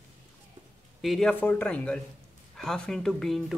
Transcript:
Area for triangle half into B into.